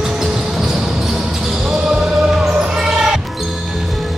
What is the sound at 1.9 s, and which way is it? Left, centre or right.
Basketball bounce, centre.